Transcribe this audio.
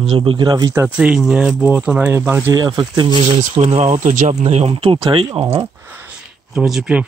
Żeby grawitacyjnie było to najbardziej efektywnie, żeby spływało, to dziabnę ją tutaj, o. To będzie pięknie.